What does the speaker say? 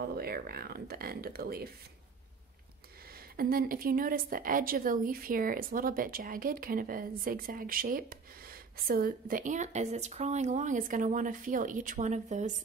All the way around the end of the leaf. And then if you notice, the edge of the leaf here is a little bit jagged, kind of a zigzag shape. So the ant, as it's crawling along, is going to want to feel each one of those